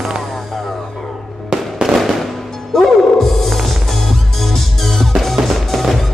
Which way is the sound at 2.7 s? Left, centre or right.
Centre.